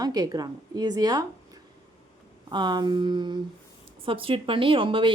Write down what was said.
கேட்குறாங்க. ஈஸியாக சப்ஸ்டியூட் பண்ணி ரொம்பவே.